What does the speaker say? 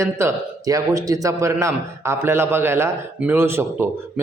या गोष्टीचा परिणाम आपल्याला बघायला मिळू शकतो.